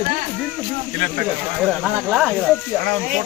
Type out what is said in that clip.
ನಾನು ಹಾಕ್ಲಾ? ಅಣ್ಣ, ಒಂದು.